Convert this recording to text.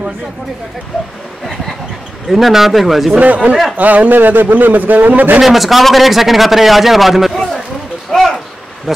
इन्हें ना देख भाई जी। हाँ, उन्हें रहते, उन्हें मचका, उन्हें नहीं, नहीं, मचकाओ कर 1 सेकंड खातर, आ जाएगा बाद में। बस।